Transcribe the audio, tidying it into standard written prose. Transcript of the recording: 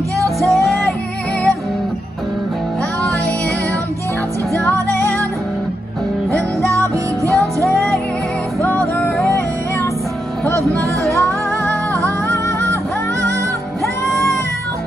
Guilty. I am guilty, darling, and I'll be guilty for the rest of my life.